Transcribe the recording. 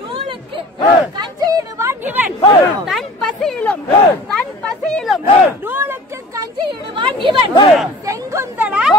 நூலுக்கு கஞ்சி இடுவான் இவன். தன் பசியிலும் நூலுக்கு கஞ்சி இடுவான் இவன். செங்குந்தனா.